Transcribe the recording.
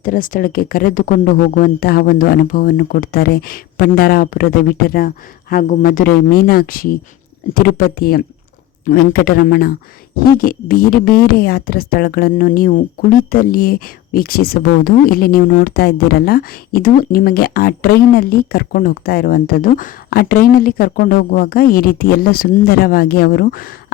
ಸ್ಥಳಕ್ಕೆ ಕರೆದುಕೊಂಡು ಹೋಗುವಂತಹ ಒಂದು ಅನುಭವವನ್ನು ಕೊಡ್ತಾರೆ. ಪಂಡರಾಪುರದ ವಿಠಲ ಹಾಗೂ ಮಧುರೈ ಮೀನಾಕ್ಷಿ, ತಿರುಪತಿಯ ವೆಂಕಟರಮಣ, ಹೀಗೆ ಬೇರೆ ಬೇರೆ ಯಾತ್ರಾ ಸ್ಥಳಗಳನ್ನು ನೀವು ಕುಳಿತಲ್ಲಿಯೇ ವೀಕ್ಷಿಸಬಹುದು. ಇಲ್ಲಿ ನೀವು ನೋಡ್ತಾ ಇದ್ದೀರಲ್ಲ, ಇದು ನಿಮಗೆ ಆ ಟ್ರೈನಲ್ಲಿ ಕರ್ಕೊಂಡು ಹೋಗ್ತಾ ಇರುವಂಥದ್ದು. ಆ ಟ್ರೈನಲ್ಲಿ ಕರ್ಕೊಂಡು ಹೋಗುವಾಗ ಈ ರೀತಿ ಎಲ್ಲ ಸುಂದರವಾಗಿ ಅವರು.